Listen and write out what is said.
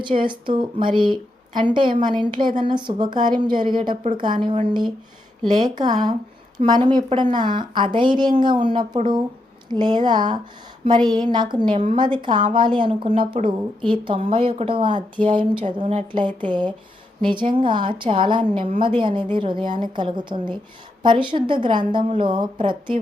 చేస్తూ మరి అంటే మన ఇంట్లో ఏదన్నా శుభకార్యం జరిగేటప్పుడు కానివ్వండి, లేక మనం ఎప్పుడన్నా అధైర్యంగా ఉన్నప్పుడు, లేదా మరి నాకు నెమ్మది కావాలి అనుకున్నప్పుడు ఈ 91వ అధ్యాయం చదివినట్లయితే నిజంగా చాలా నెమ్మది అనేది హృదయానికి కలుగుతుంది. పరిశుద్ధ గ్రంథంలో ప్రతి